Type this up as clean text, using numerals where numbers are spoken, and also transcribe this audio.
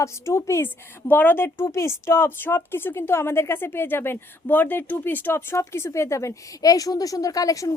Two piece, বড়দের two piece, top সব কিছু কিন্তু আমাদের কাছে পেয়ে যাবেন। বড়দের two piece, top সব কিছু পেয়ে যাবেন। এই সুন্দর সুন্দর কালেকশন।